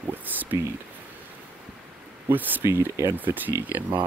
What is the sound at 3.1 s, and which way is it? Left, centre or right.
Speech, right.